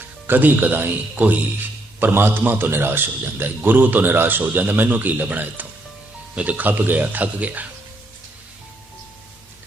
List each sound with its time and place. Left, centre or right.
0.0 s speech: right